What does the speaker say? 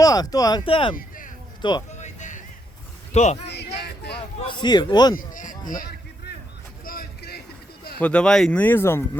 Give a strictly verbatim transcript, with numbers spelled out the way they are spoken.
Хто? Артем? Хто? Хто? Всі, вон. Подавай низом.